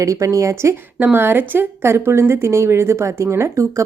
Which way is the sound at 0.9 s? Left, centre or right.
Right.